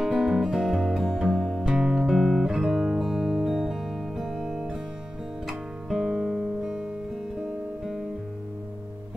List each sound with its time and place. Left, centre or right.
0.0 s music: centre
5.5 s guitar: centre